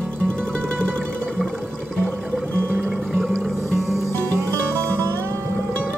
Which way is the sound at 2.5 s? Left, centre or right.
Right.